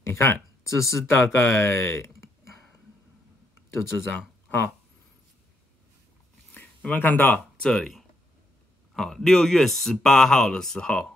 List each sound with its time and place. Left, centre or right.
0.0 s speech: left
3.7 s speech: left
6.5 s speech: left
7.6 s speech: centre
8.9 s speech: centre